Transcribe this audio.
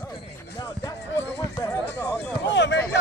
Now that's what the win back. Come on, man.